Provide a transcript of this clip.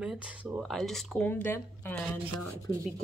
So I'll just comb them and it will be good.